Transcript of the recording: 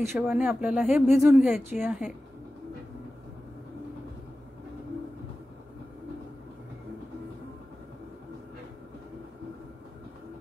हिशोबाने आपल्याला हे भिजून घ्यायची आहे.